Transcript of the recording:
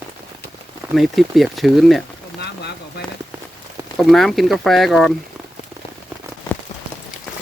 ในที่เปียกชื้นเนี่ย ต้มน้ำหวาก่อนไปแล้ว ต้มน้ำกินกาแฟก่อน